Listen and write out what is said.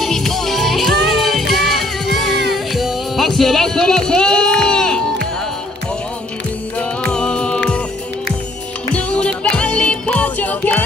박수, 박수, 박수! 너무나 빨리 퍼져가.